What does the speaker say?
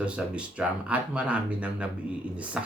Sa Miss Charm at marami nang naiinis sa